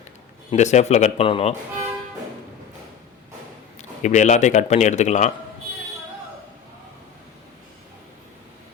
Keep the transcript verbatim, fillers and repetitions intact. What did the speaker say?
இந்த ஷேப்பில் கட் பண்ணணும். இப்படி எல்லாத்தையும் கட் பண்ணி எடுத்துக்கலாம்.